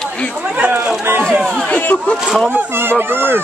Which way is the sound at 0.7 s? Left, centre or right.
Right.